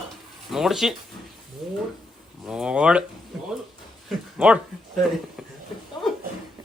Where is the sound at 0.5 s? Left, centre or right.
Centre.